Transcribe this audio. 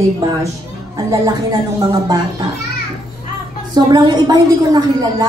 Bash. Ang lalaki na ng mga bata. Sobrang yung iba hindi ko nakilala.